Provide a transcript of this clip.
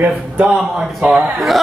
We have Dom on guitar.